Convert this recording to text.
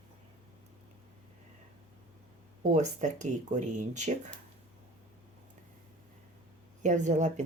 Ось такий корінчик. Я взяла.